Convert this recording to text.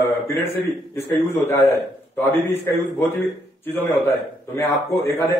Period से भी इसका यूज होता आया है। तो अभी भी इसका यूज बहुत ही चीजों में होता है। तो मैं आपको एक आधे।